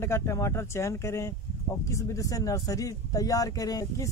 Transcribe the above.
का टमाटर चयन करें और किस विधि से नर्सरी तैयार करें, किस।